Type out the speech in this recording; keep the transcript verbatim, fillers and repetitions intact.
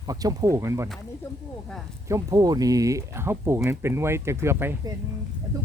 มักชมพู่แมันบ่นี่ อันนี้ชมพู่ค่ะ ชมพู่นี่เฮาปลูกนี่เป็นหน่วยจักเทื่อไป เป็นทุก